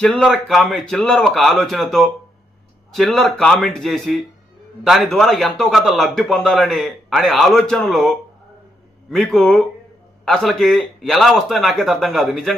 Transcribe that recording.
చిల్లర ఒక ఆలోచనతో చిల్లర కామెంట్ చేసి దాని ద్వారా ఎంతో కొంత లబ్ధి పొందాలని అనే ఆలోచనలో మీకు అసలుకి ఎలా వస్తాయో నాకైతే అర్థం కాదు. నిజంగా.